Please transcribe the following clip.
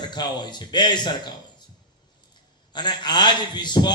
સરખા હોય છે, બે સરખા હોય છે. અને આ જ વિશ્વાસ.